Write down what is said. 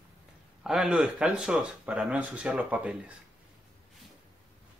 Háganlo descalzos para no ensuciar los papeles.